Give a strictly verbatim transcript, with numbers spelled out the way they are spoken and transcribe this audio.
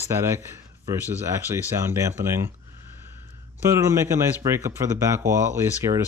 Aesthetic versus actually sound dampening. But it'll make a nice breakup for the back wall, at least get rid of